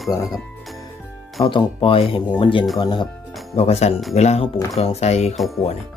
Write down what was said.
เครื่องนะครับ เราต้องปล่อยให้หมูมันเย็นก่อนนะครับบอกกระสันเวลาเราปรุงเครื่องใส่ข้าวคั่วเนี่ย